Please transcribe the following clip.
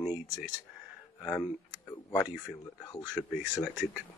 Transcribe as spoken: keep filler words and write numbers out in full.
Needs it. Um, why do you feel that Hull should be selected?